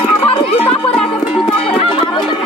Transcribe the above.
আবার জুতা পরে আছে, জুতা পরে আছে।